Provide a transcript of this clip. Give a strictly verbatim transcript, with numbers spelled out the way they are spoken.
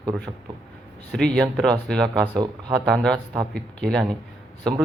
करू शकतो. श्रीयंत्र असलेला कासव हा तांदळात स्थापित केल्याने समृद्धी.